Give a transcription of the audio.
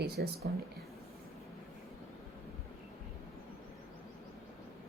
తీసేసుకోండి.